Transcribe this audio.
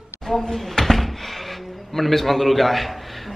I'm gonna miss my little guy.